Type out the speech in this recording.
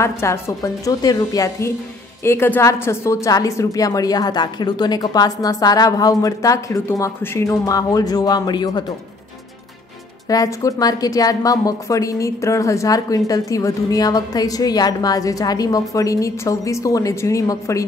475 રૂપિયાથી 1640 રૂપિયા મળ્યા હતા. ખેડૂતોને કપાસના સારા ભાવ મળતા ખેડૂતોમાં ખુશીનો માહોલ જોવા મળ્યો હતો. રાજકોટ માર્કેટ યાર્ડમાં મગફળીની 3000 ક્વિન્ટલથી વધુની આવક થઈ છે. યાર્ડમાં આજે જાડી મગફળીની 2600 અને ઝીણી મગફળી.